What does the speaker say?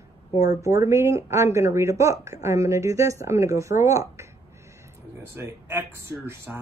Or board meeting, I'm going to read a book. I'm going to do this. I'm going to go for a walk. I was going to say exercise.